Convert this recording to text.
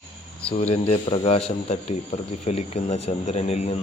സൂര്യന്റെ പ്രകാശം തട്ടി പ്രതിഫലിക്കുന്ന ചന്ദ്രനിൽ.